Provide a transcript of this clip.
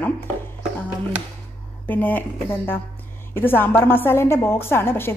പിന്നെ ഇതെന്താ, ഇത് സാമ്പാർ മസാലേന്റെ ബോക്സാണ്. പക്ഷേ